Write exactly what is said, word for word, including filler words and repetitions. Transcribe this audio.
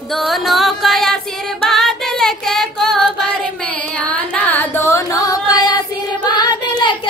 दोनों का आशीर्वाद लेके कोबर में आना, दोनों का आशीर्वाद लेके।